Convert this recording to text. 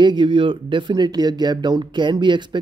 May give you definitely a gap down can be expected.